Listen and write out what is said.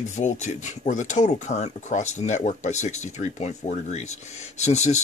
Voltage, or the total current across the network by 63.4 degrees. Since this